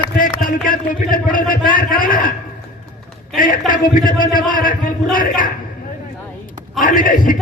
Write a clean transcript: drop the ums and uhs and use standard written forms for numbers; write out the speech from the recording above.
प्रत्येक तालुक्यात गोपीचंद पडळकर तयार करा ना. काही एकटा गोपीचंद पडळकर महाराष्ट्राला पुरणार आहे का? आम्ही काही.